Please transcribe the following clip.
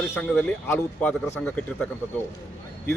ಸಂಘದಲ್ಲಿ ಹಾಲು ಉತ್ಪಾದಕರ ಸಂಘ ಕಟ್ಟಿರ್ತಕ್ಕಂಥದ್ದು.